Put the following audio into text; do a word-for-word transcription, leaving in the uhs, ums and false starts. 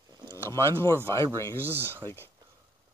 Mine's more vibrant. Yours is like.